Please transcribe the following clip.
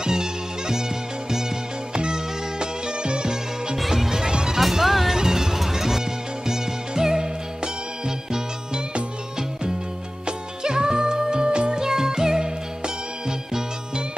Have fun!